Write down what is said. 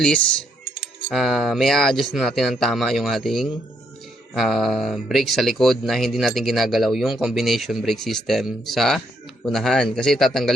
Least, may a-adjust na natin ng tama yung ating brake sa likod na hindi natin ginagalaw yung combination brake system sa unahan. Kasi tatanggalin.